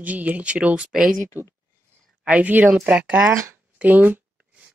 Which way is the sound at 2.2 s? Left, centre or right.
Centre.